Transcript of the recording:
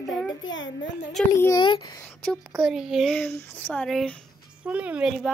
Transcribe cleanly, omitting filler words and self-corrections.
चलिए चुप करिए सारे, सुनिए मेरी बात।